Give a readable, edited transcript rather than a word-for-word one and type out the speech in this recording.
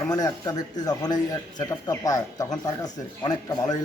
মানে একটা ব্যক্তি যখন এই সেট আপটা পায় তখন তার কাছে অনেকটা ভালোই।